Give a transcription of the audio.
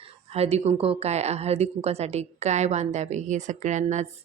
हळदी कुंकवासाठी काय वाण द्यावे हे सगळ्यांनाच.